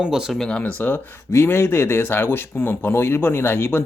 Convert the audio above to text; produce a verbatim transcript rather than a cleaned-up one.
거 설명하면서 위메이드에 대해서 알고 싶으면 번호 일 번이나 이 번.